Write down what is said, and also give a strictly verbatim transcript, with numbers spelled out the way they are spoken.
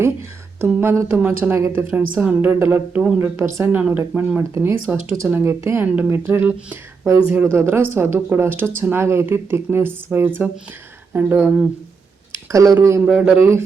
ತುಂಬ ಅಂದರೆ ತುಂಬ ಚೆನ್ನಾಗೈತೆ ಫ್ರೆಂಡ್ಸ್. ಹಂಡ್ರೆಡ್ ಅಲ್ಲ, two hundred percent ನಾನು ರೆಕಮೆಂಡ್ ಮಾಡ್ತೀನಿ. ಸೊ ಅಷ್ಟು ಚೆನ್ನಾಗೈತೆ. And material wise ಹೇಳೋದಾದ್ರೆ, ಸೊ ಅದು ಕೂಡ ಅಷ್ಟು ಚೆನ್ನಾಗೈತಿ. Thickness wise and colour, embroidery.